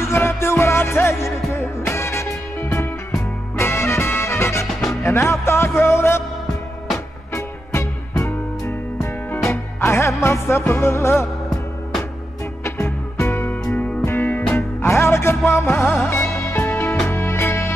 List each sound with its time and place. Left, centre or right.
0.0 s music: left
7.3 s music: left
12.6 s music: left
14.8 s music: left